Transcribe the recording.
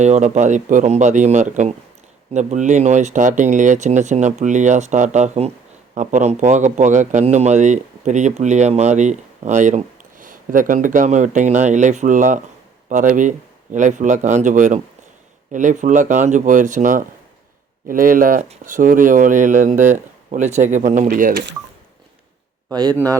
நோயோட பாதிப்பு ரொம்ப அதிகமாக இருக்கும். இந்த புள்ளி நோய் ஸ்டார்டிங்லேயே சின்ன சின்ன புள்ளியாக ஸ்டார்ட் ஆகும். அப்புறம் போக போக கன்று மாதிரி பெரிய புள்ளியாக மாறி ஆயிரும். இதை கண்டுக்காமல் விட்டிங்கன்னா இலை ஃபுல்லாக பரவி இலை ஃபுல்லாக காஞ்சு போயிடும். இலை ஃபுல்லாக காஞ்சு போயிடுச்சுன்னா இலையில் சூரிய ஒளியிலேருந்து ஒளிச்சேர்க்கை பண்ண முடியாது. பயிர்.